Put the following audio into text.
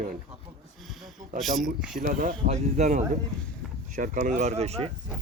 Yani. Zaten bu Şila da Aziz'den aldım. Şerkan'ın kardeşi.